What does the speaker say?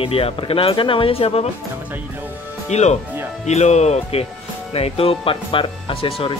Ini dia. Perkenalkan, namanya siapa, Bang? Nama saya Ilo. Ilo? Iya. Ilo, oke. Nah, itu part-part aksesoris.